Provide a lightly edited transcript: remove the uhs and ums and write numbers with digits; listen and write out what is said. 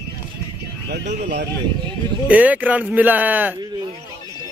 एक रन मिला है।